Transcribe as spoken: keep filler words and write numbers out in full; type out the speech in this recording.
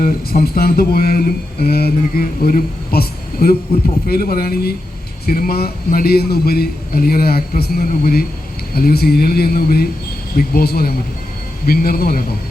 സംസ്ഥാനത്ത് പോയാലും ഏഹ്, നിനക്ക് ഒരു പസ് ഒരു ഒരു പ്രൊഫൈൽ പറയുകയാണെങ്കിൽ സിനിമ നടി എന്നുപരി, അല്ലെങ്കിൽ ഒരു ആക്ട്രസ് എന്നതിനുപരി, അല്ലെങ്കിൽ സീരിയൽ ചെയ്യുന്ന ഉപരി ബിഗ് ബോസ് പറയാൻ പറ്റും. വിന്നർ എന്ന് പറയാം കേട്ടോ.